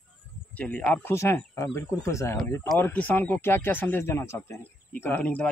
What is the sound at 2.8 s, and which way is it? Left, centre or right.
Speech, left.